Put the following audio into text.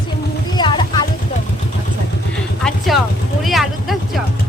মুড়ি আর আলুর দম। আর চপ, মুড়ি আলুর দম চপ।